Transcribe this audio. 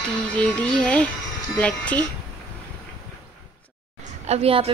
T ready है, black T. अब यहाँ पे।